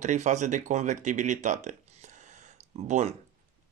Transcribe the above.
Trei faze de convertibilitate. Bun.